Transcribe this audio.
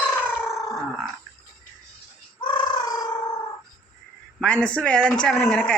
ആ, മനസ്സ് വേദനിച്ച അവനിങ്ങനെ.